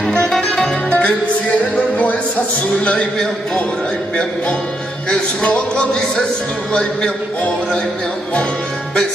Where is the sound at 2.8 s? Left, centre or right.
Centre.